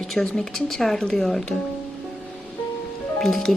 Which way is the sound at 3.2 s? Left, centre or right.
Centre.